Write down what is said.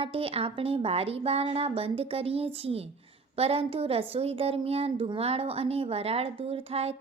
માટે આપણે બારી બારણાં બંધ કરીએ છીએ, પરંતુ રસોઈ દરમિયાન ધુમાડો અને વરાળ દૂર થાય.